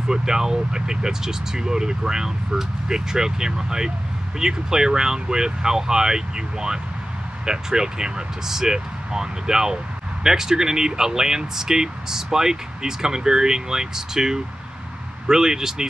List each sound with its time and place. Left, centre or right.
0.1 s speech: centre